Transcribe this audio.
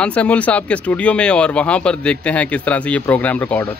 Samuel साहब के studio में और वहाँ पर देखते हैं किस तरह से ये प्रोग्राम रिकॉर्ड होता है।